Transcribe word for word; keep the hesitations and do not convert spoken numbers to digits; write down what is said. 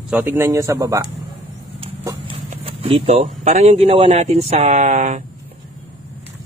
So, tignan nyo sa baba. Dito, parang yung ginawa natin sa